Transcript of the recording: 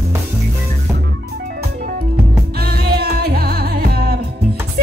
I.